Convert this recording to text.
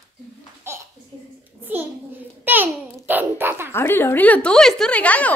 Sí. Ten, ten, tata. Ábrelo, ábrelo tú, es tu regalo.